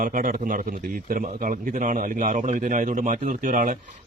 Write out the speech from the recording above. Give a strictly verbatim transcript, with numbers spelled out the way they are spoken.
പാലക്കാട് അടക്കം നടക്കുന്നത്. ഈ ഇത്തരം കളങ്കിതനാണ് അല്ലെങ്കിൽ ആരോപണ വിധേയനായതുകൊണ്ട് മാറ്റി നിർത്തിയ ഒരാളെ.